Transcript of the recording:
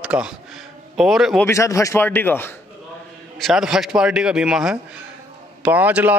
का, और वो भी शायद फर्स्ट पार्टी का, शायद फर्स्ट पार्टी का बीमा है। 5 लाख।